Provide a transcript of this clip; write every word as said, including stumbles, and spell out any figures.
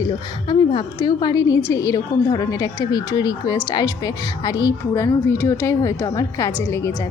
আমি ভাবতেও পারিনি যে এরকম ধরনের একটা ভিডিও রিকোয়েস্ট আসবে, আর এই পুরানো ভিডিওটাই হয়তো আমার কাজে লেগে যাবে।